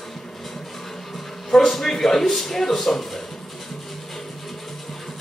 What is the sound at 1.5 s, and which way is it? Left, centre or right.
A man's voice, centre.